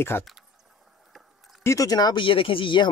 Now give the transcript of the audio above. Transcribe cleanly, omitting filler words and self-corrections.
दिखा जी। तो जनाब ये देखें जी, ये।